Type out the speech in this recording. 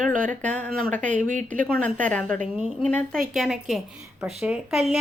ഉള്ളവരൊക്കെ നമ്മുടെ കൈ വീട്ടിൽ കൊണ്ടുവന്ന് തരാൻ തുടങ്ങി ഇങ്ങനെ തയ്ക്കാനൊക്കെ. പക്ഷേ.